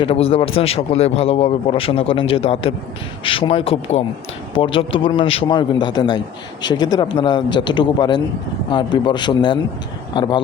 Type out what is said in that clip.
সেটা বুঝতে পারছেন। সকলে ভালোভাবে পড়াশোনা করেন, যেহেতু হাতে সময় খুব কম, পর্যাপ্ত পরিমাণ সময়ও কিন্তু হাতে নাই। সেক্ষেত্রে আপনারা যতটুকু পারেন আর প্রিপারেশন নেন আর ভালো।